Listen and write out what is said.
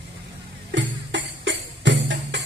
(no speech)